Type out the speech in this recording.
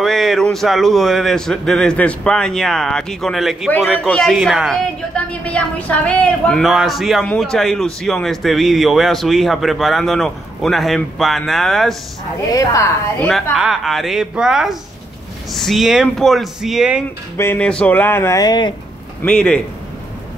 Ver, un saludo desde España, aquí con el equipo de cocina. Isabel. Yo también me llamo Isabel. Guapa. Nos hacía mucha ilusión este vídeo. Ve a su hija preparándonos unas empanadas. Arepa. Arepas 100% venezolana, Mire.